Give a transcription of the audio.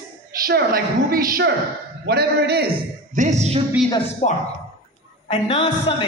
Sure. Like Ruby? Sure. Whatever it is, this should be the spark. And Na Summit.